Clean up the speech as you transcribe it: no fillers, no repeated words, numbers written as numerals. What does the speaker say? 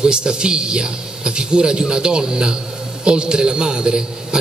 Questa figlia, la figura di una donna oltre la madre.